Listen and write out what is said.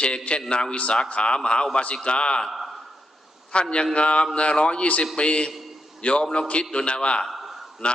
เช่นนางวิสาขามหาอุบาสิกา ท่านยังงามนะ120 ปี โยมลองคิดดูนะว่า